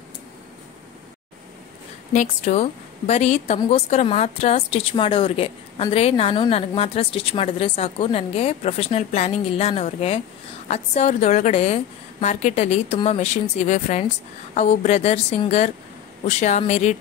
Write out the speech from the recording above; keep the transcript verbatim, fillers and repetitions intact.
Next ಬರೀ ತಮಗೋಸ್ಕರ ಮಾತ್ರ stitch ಮಾಡೋರಿಗೆ, ಅಂದರೆ ನಾನು ನನಗೆ ಮಾತ್ರ ಸ್ಟಿಚ್ ಮಾಡಿದ್ರೆ ಸಾಕು, ನನಗೆ ಪ್ರೊಫೆಷ್ನಲ್ ಪ್ಲ್ಯಾನಿಂಗ್ ಇಲ್ಲ ಅನ್ನೋರಿಗೆ ಹತ್ತು ಸಾವಿರದೊಳಗಡೆ ಮಾರ್ಕೆಟಲ್ಲಿ ತುಂಬ ಮೆಷಿನ್ಸ್ ಇವೆ ಫ್ರೆಂಡ್ಸ್. ಅವು brother, singer, Usha, merit.